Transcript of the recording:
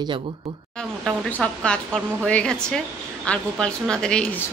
যাব। মোটামুটি সব কাজকর্ম হয়ে গেছে। আর গোপাল সোনাদের এই